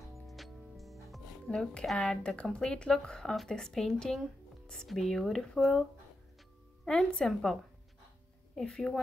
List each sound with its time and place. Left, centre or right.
0.3 s music: centre
1.5 s speech: centre
6.8 s music: centre
7.2 s speech: centre
8.5 s speech: centre